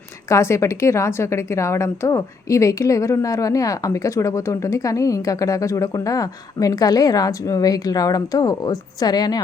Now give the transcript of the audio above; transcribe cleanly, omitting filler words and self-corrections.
కాసేపటికి రాజు అక్కడికి రావడంతో ఈ వెహికల్లో ఎవరున్నారు అని అంబిక చూడబోతూ ఉంటుంది. కానీ ఇంకా అక్కడ దాకా చూడకుండా వెనకాలే రాజు వెహికల్ రావడంతో సరే అని.